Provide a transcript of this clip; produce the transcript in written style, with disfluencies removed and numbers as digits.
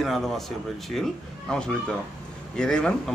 நாதவாசிய பயிற்சியில் நாம் சொல்லித்தரோம். இறைவன்.